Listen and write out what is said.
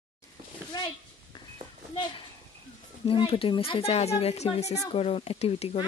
निम्फोटी मिसले चाहिँ आजको एक्टिभिटी गराउनु।